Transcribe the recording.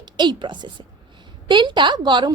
এই প্রসেসে। তেলটা গরম।